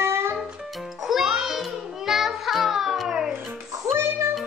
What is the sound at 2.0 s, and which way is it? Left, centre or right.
Child singing, centre.